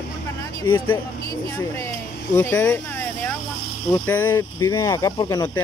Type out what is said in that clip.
Y usted, aquí siempre sí, ustedes, de agua. Ustedes viven acá porque no